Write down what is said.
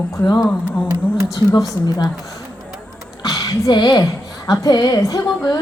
좋고요. 너무 즐겁습니다. 이제 앞에 세 곡을.